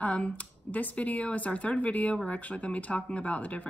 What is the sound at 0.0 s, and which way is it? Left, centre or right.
Speech, left.